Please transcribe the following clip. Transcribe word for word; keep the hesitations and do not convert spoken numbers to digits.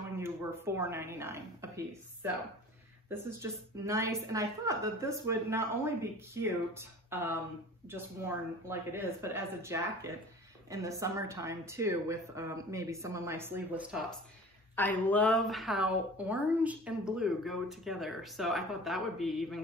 You were four ninety-nine a piece. So this is just nice. And I thought that this would not only be cute, um, just worn like it is, but as a jacket in the summertime too, with um, maybe some of my sleeveless tops. I love how orange and blue go together. So I thought that would be even